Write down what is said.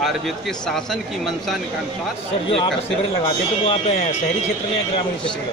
आयुर्वेद के शासन की मंशा के अनुसार। सर, जो आप शिविर लगाते हैं तो वो आप शहरी क्षेत्र में या ग्रामीण क्षेत्र में?